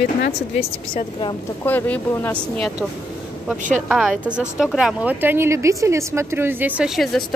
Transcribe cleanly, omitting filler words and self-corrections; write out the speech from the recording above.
19 250 грамм. Такой рыбы у нас нету. Вообще, это за 100 грамм. Вот они любители, смотрю, здесь вообще за 100.